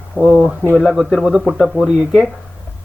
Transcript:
ಓ, ನೀವೆಲ್ಲ ಗೊತ್ತಿರ್ಬೋದು ಪುಟ್ಟ ಪೋರಿ ಏಕೆ.